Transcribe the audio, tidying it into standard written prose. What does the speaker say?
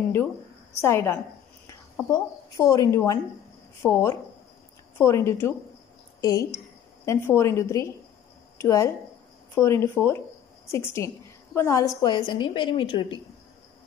Into സൈഡാണ്. അപ്പോൾ 4 into 1 4, 4 into 2 8, then 4 into 3 12, 4 into 4 16. അപ്പോൾ നാല് സ്ക്വയേഴ്സിന്റെയും പെരിമീറ്റർ കിട്ടി.